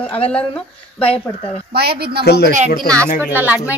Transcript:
ಅವೆಲ್ಲರೂ ಭಯ ಪಡ್ತವೆ. ಭಯ ಬಿದ್ದು ನಮ್ಮ 2 ದಿನ ಹಾಸ್ಪಿಟಲ್ ಅಡ್ಮಿಟ್.